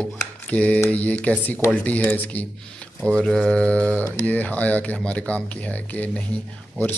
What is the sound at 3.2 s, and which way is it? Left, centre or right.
Speech, centre.